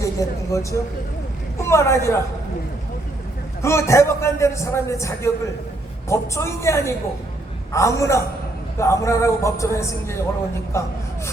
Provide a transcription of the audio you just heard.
얘기했던 거죠. 뿐만 아니라 그 대법관 되는 사람의 자격을 법조인이 아니고 아무나, 그 아무나라고 법조인에 쓰는 게 어려우니까.